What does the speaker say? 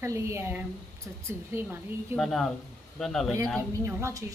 Li txwm txwm li mam li yug. Npaj no lawv hnav, me nyuam loj tsis.